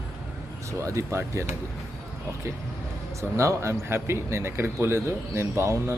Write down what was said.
So అది party అనేది. Okay, so now I'm happy. నేను ఎక్కడికి పోలేదు, నేను బాగున్నాను.